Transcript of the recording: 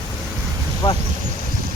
Bye.